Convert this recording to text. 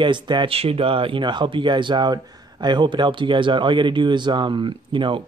Guys, that should help you guys out. I hope it helped you guys out. All you got to do is